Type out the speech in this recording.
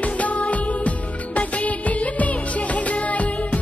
बजे दिल में शहनाई।